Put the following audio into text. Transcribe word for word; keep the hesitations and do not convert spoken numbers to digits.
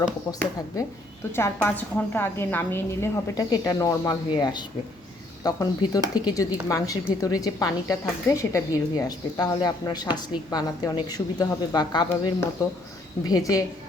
অবস্থা থাকবে। তো চার পাঁচ ঘন্টা আগে নামিয়ে নিলে হবে এটাকে, এটা নর্মাল হয়ে আসবে। তখন ভিতর থেকে যদি মাংসের ভেতরে যে পানিটা থাকবে সেটা বের হয়ে আসবে, তাহলে আপনার শাসলিক বানাতে অনেক সুবিধা হবে বা কাবাবের মতো ভেজে।